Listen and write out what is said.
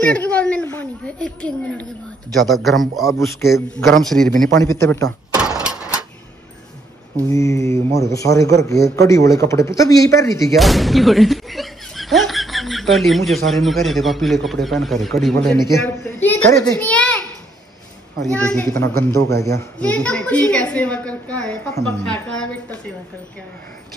Minute के बाद मैंने पानी पिया, एक एक मिनट के बाद। ज्यादा गर्म, अब उसके गर्म शरीर में नहीं पानी पीते बेटा। मारे तो सारे घर के कढ़ी वाले कपड़े तब यही पहन रही थी क्या? हैं? पहले मुझे सारे नु कह रहे थे पीले कपड़े पहन कर कढ़ी वाले ने के कह रहे थे। और ये देखिए कितना गंदा हो गया क्या। ये तो ठीक है, सेवा करके आए, पापा खा के आया, बेटा सेवा करके आया।